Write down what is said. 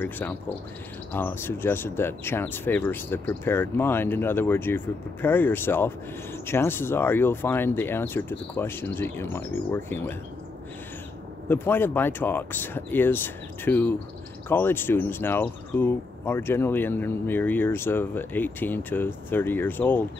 Example, suggested that chance favors the prepared mind. In other words, if you prepare yourself, chances are you'll find the answer to the questions that you might be working with. The point of my talks is to college students now who are generally in their years of 18 to 30 years old.